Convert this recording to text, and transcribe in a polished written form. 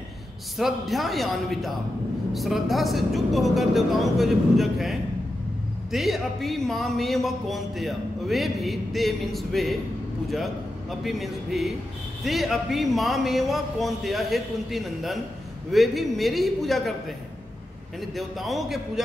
श्रद्धायान्विता, श्रद्धा से युक्त होकर देवताओं के जो पूजक हैं, ते अपि मामेव कौन्तेय, वे भी, ते मीन्स वे पूजक, अपि मीन्स भी, ते अपि मामेव कौन्तेय, हे कुंती नंदन, वे भी मेरी ही पूजा करते हैं। यानी देवताओं के पूजा।